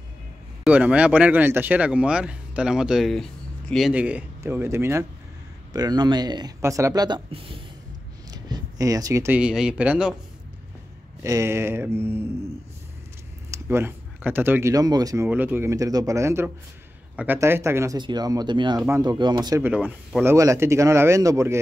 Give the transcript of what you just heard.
Y bueno, me voy a poner con el taller a acomodar. Está la moto del cliente que tengo que terminar, pero no me pasa la plata. Así que estoy ahí esperando. Y bueno, acá está todo el quilombo que se me voló, tuve que meter todo para adentro. Acá está esta que no sé si la vamos a terminar armando o qué vamos a hacer, pero bueno, por la duda la estética no la vendo porque